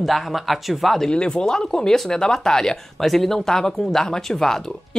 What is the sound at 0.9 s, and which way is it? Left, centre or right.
Speech, centre.